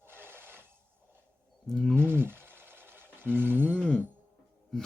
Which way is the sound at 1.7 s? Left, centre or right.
Centre.